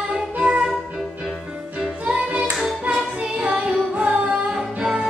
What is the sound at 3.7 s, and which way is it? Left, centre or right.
Music, right.